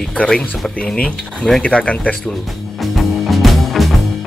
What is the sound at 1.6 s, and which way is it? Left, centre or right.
Speech, left.